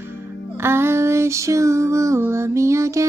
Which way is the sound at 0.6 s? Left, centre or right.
Right.